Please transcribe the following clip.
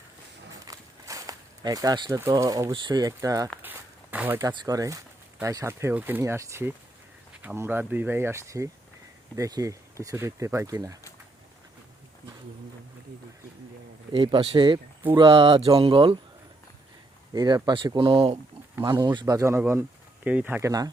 একা আসলে তো অবশ্যই একটা ভয় কাজ করে, তাই সাথে ওকে নিয়ে আসছি। আমরা দুই ভাই আসছি, দেখি কিছু দেখতে পাই কিনা। এই পাশে পুরা জঙ্গল, এর পাশে কোনো মানুষ বা জনগণ কেউই থাকে না।